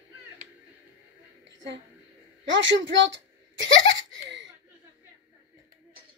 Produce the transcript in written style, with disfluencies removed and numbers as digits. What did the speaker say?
Non, je suis une plante.